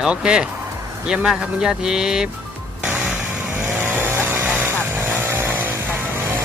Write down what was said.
โอเค เยี่ยมมากครับคุณย่าทิพย์ ก็ทำการสับนะคะ